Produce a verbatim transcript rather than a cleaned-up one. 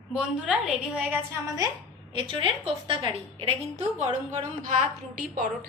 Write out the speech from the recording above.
বন্ধুরা, রেডি হয়ে গেছে আমাদের এঁচোড়ের কোফতা কারি। এটা কিন্তু গরম গরম ভাত, রুটি, পরোটা।